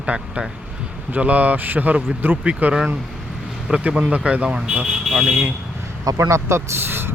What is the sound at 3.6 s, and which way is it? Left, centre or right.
Speech, centre.